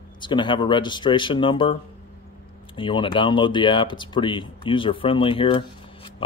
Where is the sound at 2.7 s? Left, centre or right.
Centre.